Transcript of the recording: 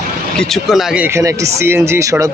কিছুক্ষণ আগে এখানে একটি সিএনজি সড়ক।